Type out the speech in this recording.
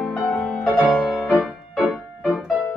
(no speech)